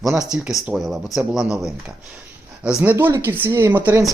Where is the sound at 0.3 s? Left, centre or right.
Centre.